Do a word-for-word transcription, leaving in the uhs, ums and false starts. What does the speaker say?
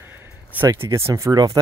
Psyched to get some fruit off that.